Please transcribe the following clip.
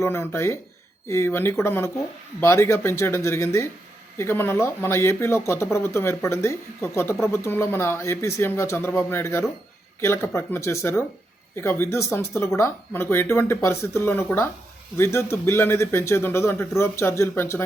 ఉంటాయి. ఇవన్నీ కూడా మనకు భారీగా పెంచేయడం జరిగింది. ఇక మన ఏపీలో కొత్త ప్రభుత్వం ఏర్పడింది. కొత్త ప్రభుత్వంలో మన ఏపీ సీఎంగా చంద్రబాబు నాయుడు గారు కీలక ప్రకటన చేశారు. ఇక విద్యుత్ సంస్థలు కూడా మనకు ఎటువంటి పరిస్థితుల్లోనూ కూడా విద్యుత్ బిల్ అనేది పెంచేది ఉండదు. అంటే ట్రూ అప్ ఛార్జీలు పెంచడం.